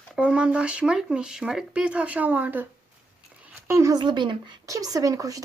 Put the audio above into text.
Ormanda şımarık mı şımarık bir tavşan vardı. En hızlı benim. Kimse beni koşuda